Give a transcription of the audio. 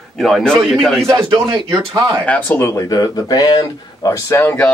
You know, I know. So you mean you guys donate your time? Absolutely. The band, our sound guy.